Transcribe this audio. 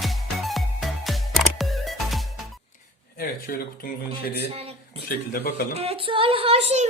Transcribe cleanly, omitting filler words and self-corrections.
Evet, şöyle kutumuzun içeriği bu şekilde bakalım. Evet, şöyle her şey.